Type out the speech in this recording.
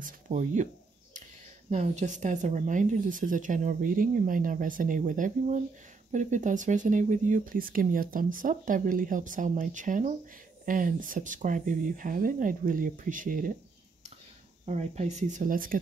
For you. Now, just as a reminder, this is a general reading. It might not resonate with everyone, but if it does resonate with you, please give me a thumbs up. That really helps out my channel. And subscribe if you haven't. I'd really appreciate it. All right, Pisces, so let's get